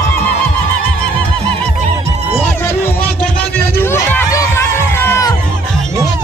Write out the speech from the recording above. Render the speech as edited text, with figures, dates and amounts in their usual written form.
Wajaluo wako ndani ya nyumba.